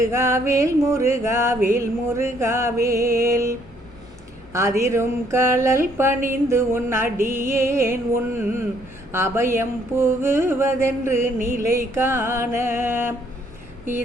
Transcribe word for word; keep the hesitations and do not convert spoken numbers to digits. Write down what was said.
முருகாவேல் முருகாவேல் முருகாவேல். அதிரும் கழல் பணிந்து உன் அடியேன் உன் அபயம் புகுவதென்று நிலை காண.